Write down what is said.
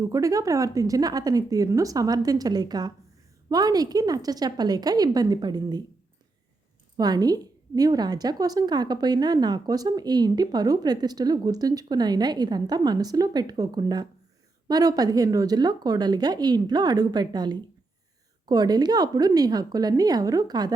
దూకుడుగా ప్రవర్తించిన అతని తీరును సమర్థించలేక, వాణికి నచ్చ చెప్పలేక ఇబ్బంది పడింది. వాణి, నీవు రాజా కోసం కాకపోయినా నా కోసం ఈ ఇంటి పరువు ప్రతిష్టలు గుర్తుంచుకునైనా ఇదంతా మనసులో పెట్టుకోకుండా మరో 15 రోజుల్లో కోడలిగా ఈ ఇంట్లో అడుగు పెట్టాలి. కోడలిగా అప్పుడు నీ హక్కులన్నీ ఎవరూ కాదా.